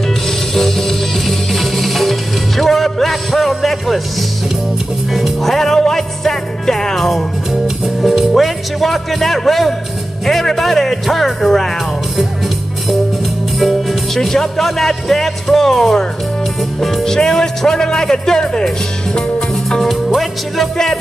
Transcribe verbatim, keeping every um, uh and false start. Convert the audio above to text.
She wore a black pearl necklace, had a white satin down. When she walked in that room, everybody turned around. She jumped on that dance floor. She was twirling like a dervish. When she looked at